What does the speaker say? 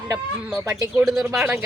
പട്ടിക്കൂട് നിർമ്മാണം.